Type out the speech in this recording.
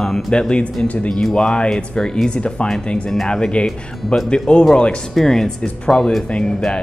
That leads into the UI. It's very easy to find things and navigate, but the overall experience is probably the thing that